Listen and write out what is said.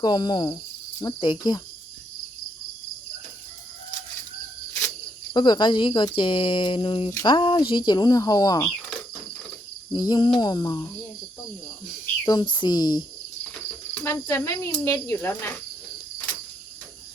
Có mồ mất tệ kia. Có cái gì có chè nuôi cá gì chè luôn hậu à? Nws yeej muaj mas. ต้มสี่ มันจะไม่มีเม็ดอยู่แล้วนะ